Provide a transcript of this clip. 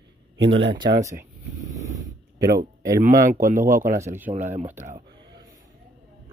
Y no le dan chance. Pero el man cuando ha jugado con la selección lo ha demostrado.